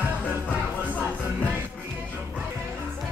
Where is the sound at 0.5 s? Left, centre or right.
Left.